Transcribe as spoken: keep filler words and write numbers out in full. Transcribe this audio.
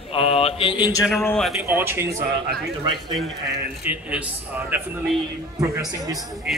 Uh, in, in general, I think all chains are, are doing the right thing, and it is uh, definitely progressing this area.